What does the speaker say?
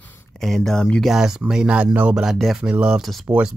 And you guys may not know, but I definitely love to sports.